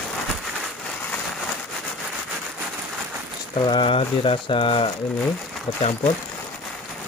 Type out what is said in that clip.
Setelah dirasa ini bercampur,